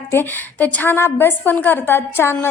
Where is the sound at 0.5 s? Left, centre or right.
Left.